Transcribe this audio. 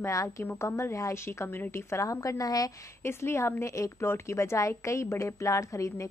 मयार की मुकम्मल रिहायशी कम्युनिटी फराहम करना है। इसलिए हमने एक प्लॉट की बजाय कई बड़े प्लाट खरीदने।